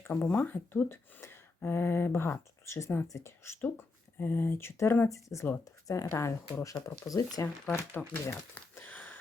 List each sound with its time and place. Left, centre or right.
0.0 s speech: left
7.4 s speech: left